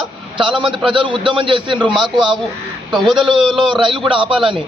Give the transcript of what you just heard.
చాలామంది ప్రజలు ఉద్యమం చేసిండ్రు, మాకు ఆ ఓదెలలో రైలు కూడా ఆపాలని.